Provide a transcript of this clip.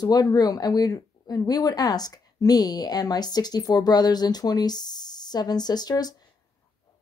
One room, and we would ask, me and my 64 brothers and 27 sisters,